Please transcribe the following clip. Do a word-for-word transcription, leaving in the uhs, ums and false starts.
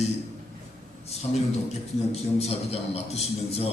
삼일운동 백 주년 기념사 회장을 맡으시면서.